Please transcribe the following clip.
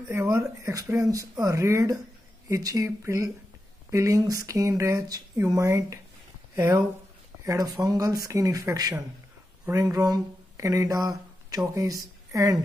Ever experience a red, itchy, peeling skin rash? You might have had a fungal skin infection, ringworm, candida, chalkies, and